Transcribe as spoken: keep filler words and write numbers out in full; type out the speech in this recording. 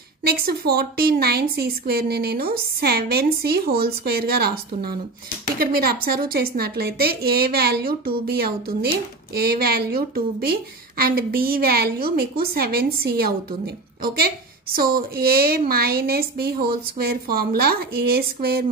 Next forty nine C స్క్వేర్ని నేను seven C whole స్క్వేర్గా రాస్తున్నాను. ఇక్కడ మీరు అబ్జర్వ్ చేసినట్లయితే ఏ value two B అవుతుంది, A value two B and B value మీకు సెవెన్ సి అవుతుంది. Okay, so A minus B whole square formula A square.